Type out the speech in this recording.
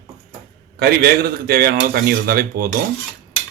கறி வேகிறதுக்கு தேவையான அளவு தண்ணி இருந்தாலே போதும்.